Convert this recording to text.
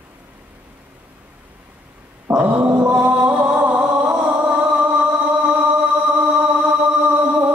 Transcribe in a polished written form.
الله.